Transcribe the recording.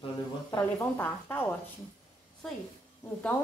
Para levantar. Para levantar, tá ótimo. Isso aí. Então,